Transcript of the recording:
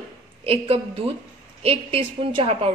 1 cup दूध, 1 teaspoon चहा powder.